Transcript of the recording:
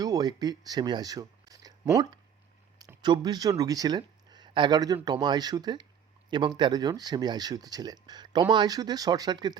ও একটি semi ICU. মোট 24 জন রোগী ছিলেন। 11 জন টমা আইসিইউতে এবং 13 জন সেমি আইসিইউতে ছিলেন। টমা আইসিইউতে শর্ট সার্কিট।